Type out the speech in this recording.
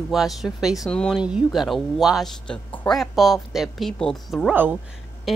Wash your face in the morning, you got to wash the crap off that people throw.